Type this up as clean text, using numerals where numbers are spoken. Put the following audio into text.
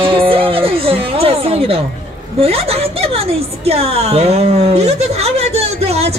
쓰레기다 이거. 진짜 쓰레기다. 뭐야, 나 한 개만 해, 이 새끼야. 와. 이것도 다음에 도 아,